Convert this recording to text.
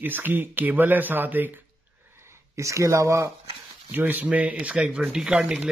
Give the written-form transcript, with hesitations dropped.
इसकी केबल है साथ एक। इसके अलावा जो इसमें इसका एक वारंटी कार्ड निकले।